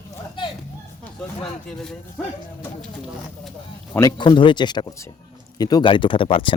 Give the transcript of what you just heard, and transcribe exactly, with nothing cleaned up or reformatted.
অনেকক্ষণ ধরেই চেষ্টা করছে, কিন্তু গাড়িতে উঠাতে পারছে না।